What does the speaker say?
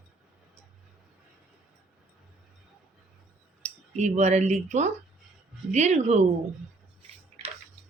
এবারে লিখব দীর্ঘ উ।